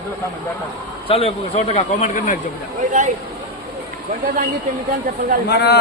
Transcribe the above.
જો સામે બેઠા છે. ચાલો, એક 100% કોમેન્ટ કરી નાખજો બધા. અમારા.